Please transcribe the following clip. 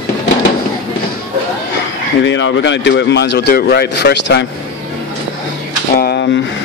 You know, we're going to do it, we might as well do it right the first time.